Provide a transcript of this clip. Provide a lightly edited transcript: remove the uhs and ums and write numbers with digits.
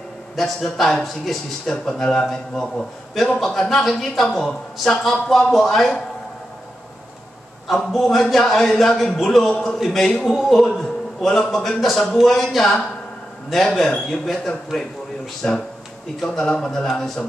That's the time, sige sister, panalangin mo ako. Pero pag ang nakikita mo sa kapwa mo ay ang bunga niya ay laging bulok, may uod, walang maganda sa buhay niya, never. You better pray for yourself. Ikaw na lang manalangin sa